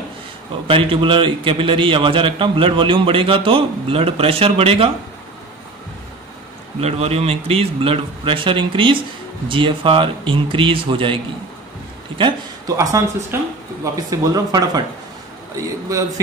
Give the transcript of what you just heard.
Peritubular capillary या वाजा rectum, blood volume बढ़ेगा तो ब्लड प्रेशर बढ़ेगा, blood volume increase, blood pressure increase, GFR increase हो जाएगी। ठीक है, तो आसान सिस्टम, वापस से बोल रहा हूँ फटाफट।